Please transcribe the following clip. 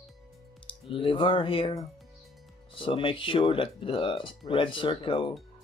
Lever here. So make sure that the red circle